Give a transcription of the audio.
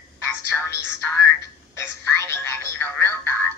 As Tony Stark is fighting an evil robot.